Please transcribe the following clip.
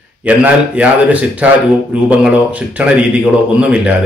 എന്നാൽ യാതൊരു ശിക്ഷാ രൂപങ്ങളോ ശിക്ഷണ രീതികളോ ഒന്നുമില്ലാതെ.